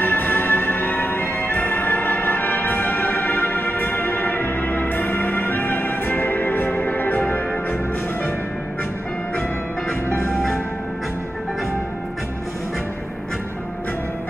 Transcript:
(no speech)